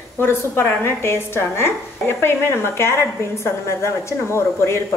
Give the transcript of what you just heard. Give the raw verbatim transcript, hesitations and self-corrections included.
ஒரு சூப்பரான டேஸ்டான, எப்பயுமே நம்ம கேரட் பீன்ஸ் அந்த மாதிரி தான் வச்சு நம்ம ஒரு பொரியல்.